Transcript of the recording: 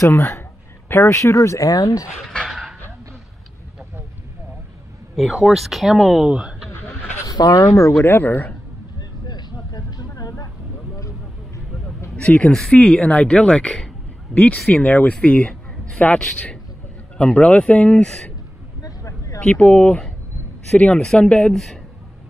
Some parachuters and a horse camel farm or whatever. So you can see an idyllic beach scene there with the thatched umbrella things, people sitting on the sunbeds.